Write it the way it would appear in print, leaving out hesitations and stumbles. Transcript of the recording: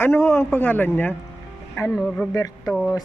Ano ho ang pangalan niya? Ano, Roberto.